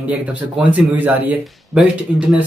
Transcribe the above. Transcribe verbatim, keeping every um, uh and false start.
India की तरफ से कौन सी मूवीज आ रही है, बेस्ट इंटरनेशनल।